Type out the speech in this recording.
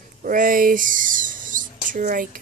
Ray Striker.